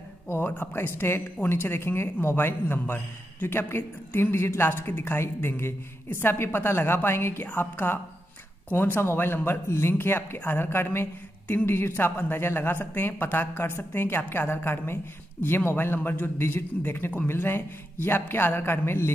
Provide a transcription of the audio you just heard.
और आपका स्टेट और नीचे देखेंगे मोबाइल नंबर, जो कि आपके 3 डिजिट लास्ट के दिखाई देंगे। इससे आप ये पता लगा पाएंगे कि आपका कौन सा mobile number link है आपके आधार कार्ड में। 3 डिजिट से आप अंदाज़ा लगा सकते हैं, पता कर सकते हैं कि आपके आधार कार्ड में ये मोबाइल नंबर जो डिजिट देखने को मिल रहे हैं ये आपके आधार कार्ड में लिंक।